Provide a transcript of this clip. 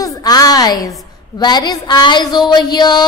Eyes. Where is eyes over here?